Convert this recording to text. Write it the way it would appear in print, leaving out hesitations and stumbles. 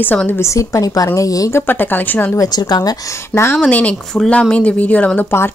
வந்து விசிட் பண்ணி பாருங்கள். ஏகப்பட்ட கலெக்ஷன் வந்து வச்சுருக்காங்க. நான் வந்து எனக்கு ஃபுல்லாமே இந்த வீடியோவில் வந்து பார்ட்